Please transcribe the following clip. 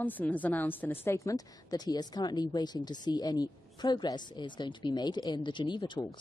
Johnson has announced in a statement that he is currently waiting to see any progress is going to be made in the Geneva talks.